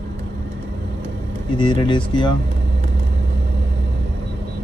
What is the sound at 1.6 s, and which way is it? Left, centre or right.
Speech, centre.